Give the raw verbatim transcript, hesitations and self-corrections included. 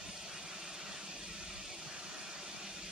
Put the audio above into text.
(no speech)